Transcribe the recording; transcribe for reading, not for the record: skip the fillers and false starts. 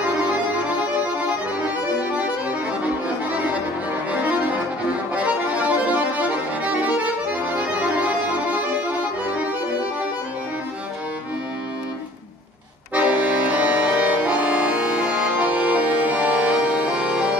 (no speech)